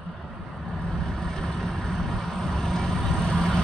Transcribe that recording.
(no speech)